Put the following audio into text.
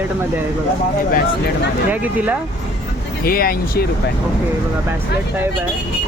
मध्ये आहे बघा. हे ब्रेसलेटमध्ये. ह्या कितीला? हे 80 रुपये. ओके, बघा, ब्रेसलेट टाईप आहे.